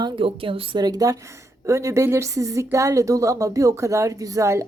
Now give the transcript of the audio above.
Hangi okyanuslara gider? Önü belirsizliklerle dolu ama bir o kadar güzel.